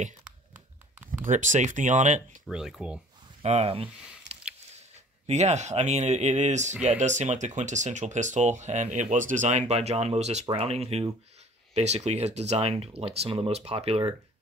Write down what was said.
Grip safety on it. Really cool. Yeah, I mean, it is, yeah, it does seem like the quintessential pistol, and it was designed by John Moses Browning, who basically has designed like some of the most popular